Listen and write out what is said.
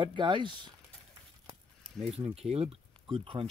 Guys, Nathan and Caleb, Good Crunch.